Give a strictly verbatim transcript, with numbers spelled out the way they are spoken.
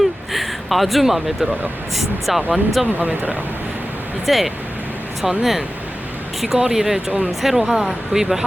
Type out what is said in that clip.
아주 마음에 들어요. 진짜 완전 마음에 들어요. 이제 저는 귀걸이를 좀 새로 하나 구입을.